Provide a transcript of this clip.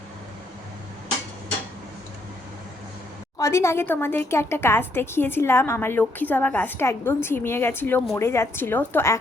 কদিন আগে তোমাদেরকে একটা গাছ দেখিয়েছিলাম, আমার লক্ষ্মী জবা গাছটা একদম ঝিমিয়ে গেছিলো, মরে যাচ্ছিলো। তো।